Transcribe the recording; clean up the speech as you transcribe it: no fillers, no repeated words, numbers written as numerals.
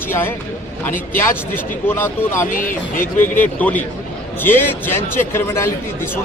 आहे आणि त्याच दृष्टिकोनातून आम्ही वेगवेगळे टोली जे ज्यांचे क्रिमिनॅलिटी दिसून.